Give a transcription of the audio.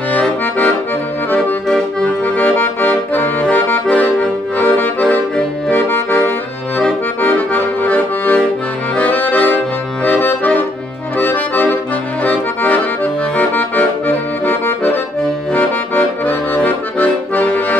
(no speech)